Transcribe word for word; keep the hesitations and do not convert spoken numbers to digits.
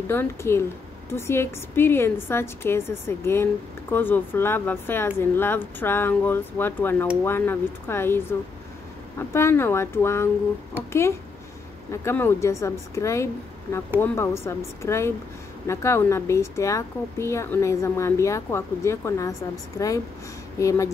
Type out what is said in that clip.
Don't kill. Tusi experience such cases again because of love affairs and love triangles, watu wanauana, vitu kaa hizo. Hapana watu wangu, okay? Na kama huja subscribe, na kuomba usubscribe, na kaa una best yako pia unaweza mwambia yako akujeko na subscribe. E,.